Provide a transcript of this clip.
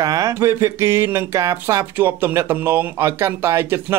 ទ្វេភាគីនិងការផ្សារភ្ជាប់ទំនាក់ទំនងឲ្យកាន់តែជិតស្និទ្ធ។